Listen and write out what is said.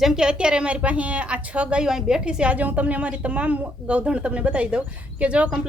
જેમ કે અત્યારે અમારી પાસે આ 6 ગાયો અહીં બેઠી છે. આજે હું તમને અમારી તમામ ગૌધણ તમને બતાવી દઉં કે જો.